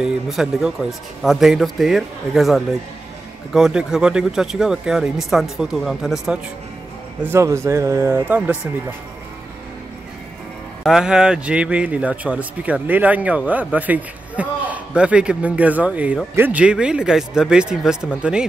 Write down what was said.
የምፈልገው። ቆይ እስኪ at the end of the year እገዛለሁ። ከጓደኞቻችሁ ጋር በቃ የሆነ instant ፎቶ ምናምን ተነስታችሁ እዛው በዛ በጣም ደስ የሚል ነው። አሀ JBL ይላችኋል speaker። ሌላኛው በ fake የምንገዛው ይሄ ነው። ግን JBL guys, the best investment እኔ።